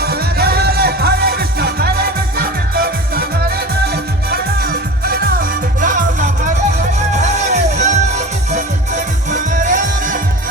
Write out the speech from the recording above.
Hare Hare Krishna, Hare Krishna, Krishna Krishna, Hare Hare, Hare Ram, Hare Ram, Ram Ram, Hare Hare. Hare Krishna, Krishna Krishna, Hare Hare.